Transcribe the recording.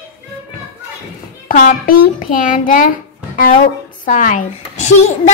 Poppy Panda outside. She.